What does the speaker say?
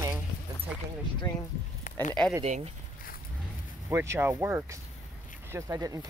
Then taking the stream and editing, which works. Just I didn't.